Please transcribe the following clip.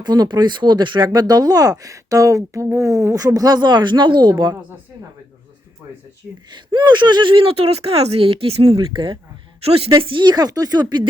Воно происходить, що якби дала, то щоб глаза аж на лоба. Вона за сина, видно ж, заступається, чи? Ну, що ж він ото розказує, якісь мульки. Ага. Щось десь їхав, хтось його під.